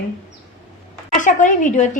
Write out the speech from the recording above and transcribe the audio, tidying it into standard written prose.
আশা করি ভিডিওটি।